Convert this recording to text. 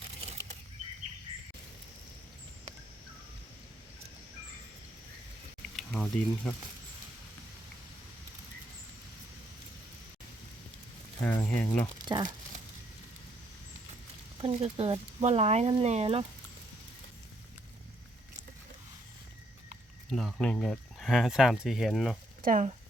เอาดินครับ ห่างแห้งเนาะ จ้ะ เพิ่นก็เกิดบ่หลายนำแน่เนาะ ดอกหนึ่งก็หาสามสิเห็นเนาะ จ้ะ